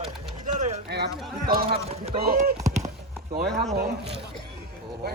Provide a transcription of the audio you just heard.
ให้ครับพี่โตครับพี่โต สวยครับผม